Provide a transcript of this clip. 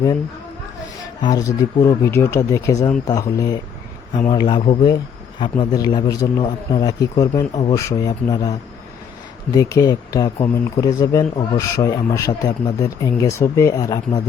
আর যদি পুরো ভিডিওটা দেখে যান তাহলে আমার লাভ হবে। আপনাদের লাভের জন্য আপনারা কি করবেন, অবশ্যই আপনারা দেখে একটা কমেন্ট করে যাবেন। অবশ্যই আমার সাথে আপনাদের এঙ্গেজ হবে আর আপনাদের।